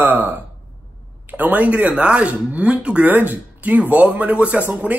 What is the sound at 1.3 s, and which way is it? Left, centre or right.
Speech, right.